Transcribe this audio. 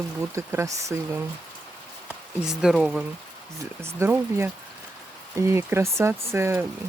Бути красивим і здоровим. Здоров'я і краса — це.